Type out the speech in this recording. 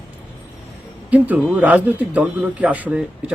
কিন্তু রাজনৈতিক দলগুলো কি আসলে এটা